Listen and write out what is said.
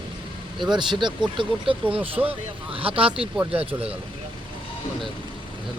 এবার সেটা করতে করতে ক্রমশ হাতাহাতির পর্যায়ে চলে গেল, মানে।